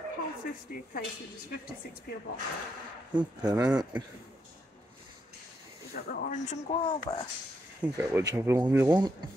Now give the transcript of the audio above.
£1.50 a case, which is 56p a bottle. Okay, now. Is that the orange and guava? You get whichever one you want.